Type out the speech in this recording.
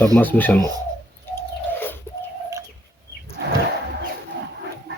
সব মাছ মিশানো।